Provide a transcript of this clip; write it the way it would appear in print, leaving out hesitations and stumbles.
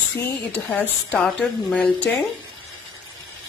See, it has started melting.